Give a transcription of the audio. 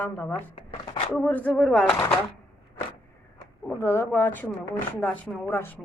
Da var. Ivır zıvır var burada. Burada da bu açılmıyor. Bunu şimdi açmaya uğraşmayayım.